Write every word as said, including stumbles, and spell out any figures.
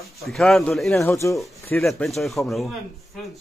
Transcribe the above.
Tikhan dul England ho chu thlir let pen choi khom ro.